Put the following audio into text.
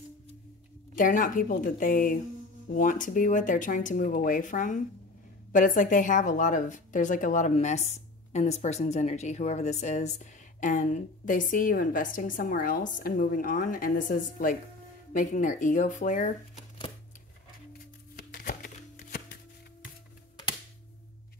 They're not people that they want to be with. They're trying to move away from. But it's like they have a lot of, there's like a lot of mess in this person's energy, whoever this is. And they see you investing somewhere else and moving on. And this is like making their ego flare.